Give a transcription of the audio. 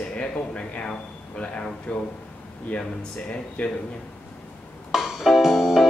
Sẽ có một đoạn out gọi là outro. Giờ mình sẽ chơi thử nha.